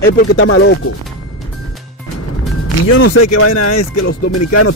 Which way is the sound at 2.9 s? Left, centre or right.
Left.